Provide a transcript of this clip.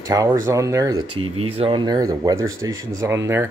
Tower's on there, the TV's on there, the weather station's on there.